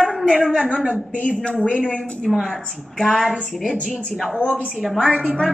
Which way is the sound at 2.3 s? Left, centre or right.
Centre.